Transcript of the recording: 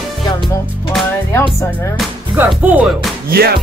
You gotta multiply the outside, man. You got a FOIL! Yeah.